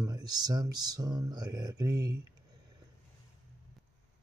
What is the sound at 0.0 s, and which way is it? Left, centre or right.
Speech, centre.